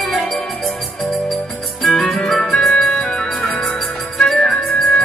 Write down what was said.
(no speech)